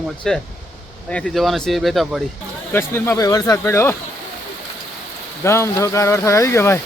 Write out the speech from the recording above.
છે. અહીંયાથી જવાના છે બેતાબવાડી. કાશ્મીરમાં ભાઈ વરસાદ પડ્યો, ધમ ધોકાર વરસાદ આવી ગયો ભાઈ.